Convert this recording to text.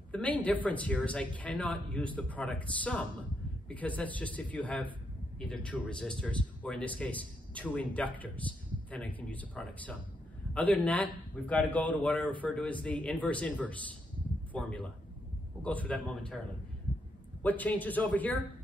The main difference here is I cannot use the product sum because that's just if you have either two resistors or in this case, two inductors, then I can use the product sum. Other than that, we've got to go to what I refer to as the inverse inverse formula. We'll go through that momentarily. What changes over here?